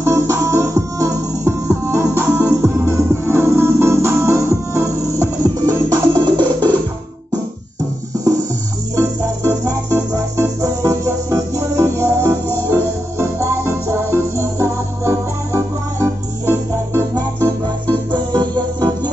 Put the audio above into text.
He ain't got the magic voice, mysterious and curious. He is the best choice, he got the best voice. He ain't got the magic voice, mysterious and curious.